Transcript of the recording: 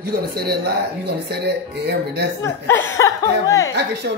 You gonna say that live? You gonna say that? Amber, that's Amber, I can show.